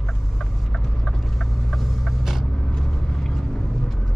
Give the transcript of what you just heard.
(no speech)